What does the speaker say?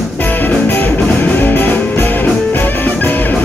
(no speech)